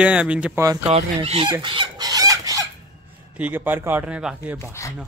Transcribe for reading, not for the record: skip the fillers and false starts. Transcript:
अभी इनके पर काट रहे हैं, ठीक है, ठीक है, पर काट रहे हैं ताकि ये भागे ना।